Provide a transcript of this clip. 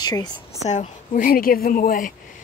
Trees, so we're gonna give them away.